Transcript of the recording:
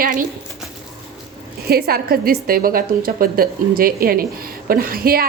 आणि हे सारखंच दिसतंय बघा तुमच्या पद्धत म्हणजे याने, पण हे.